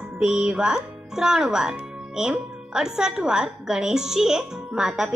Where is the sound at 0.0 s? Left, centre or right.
Centre.